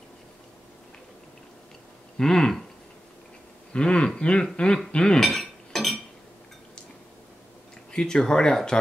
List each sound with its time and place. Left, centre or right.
2.1 s a sound: centre
3.7 s speech: centre
5.2 s clink: centre
7.9 s speech: centre